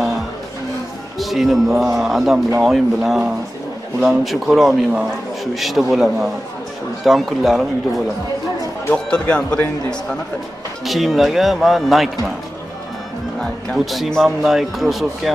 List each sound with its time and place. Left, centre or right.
1.1 s speech: centre
8.9 s speech: centre
13.7 s speech: centre